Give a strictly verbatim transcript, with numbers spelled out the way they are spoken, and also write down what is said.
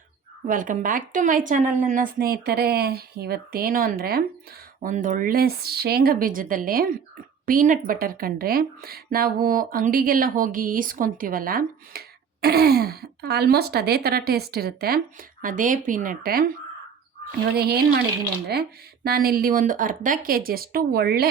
Welcome back to my channel ನನ್ನ ಸ್ನೇಹಿತರೆ. ಇವತ್ತೇನು ಅಂದರೆ, ಒಂದೊಳ್ಳೆ ಶೇಂಗಾ ಬೀಜದಲ್ಲಿ ಪೀನಟ್ ಬಟರ್ ಕಂಡ್ರೆ, ನಾವು ಅಂಗಡಿಗೆಲ್ಲ ಹೋಗಿ ಈಸ್ಕೊತೀವಲ್ಲ, ಆಲ್ಮೋಸ್ಟ್ ಅದೇ ಥರ ಟೇಸ್ಟ್ ಇರುತ್ತೆ, ಅದೇ ಪೀನಟ್ಟೆ. ಇವಾಗ ಏನು ಮಾಡಿದ್ದೀನಿ ಅಂದರೆ, ನಾನಿಲ್ಲಿ ಒಂದು ಅರ್ಧ ಕೆ ಜಿಯಷ್ಟು ಒಳ್ಳೆ.